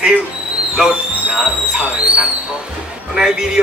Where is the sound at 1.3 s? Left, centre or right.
Centre.